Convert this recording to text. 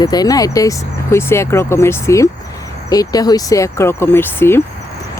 তাই না? এটা হইছে এক রকমের সিম, এটা হইছে এক রকমের সিম।